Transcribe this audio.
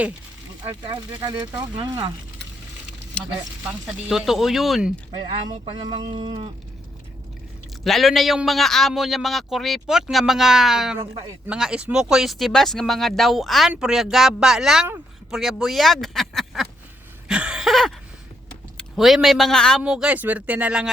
Arte-arte ka dito, nga nga. Magaspang sa dila. Totoo yun. May amo pa namang Lalo na yung mga amo niya, mga kuripot, nga mga sobrang bait. Mga ismoko istibas, nga mga dawan, purya gaba lang, purya buyag. Huy, may mga amo guys, swerte na lang.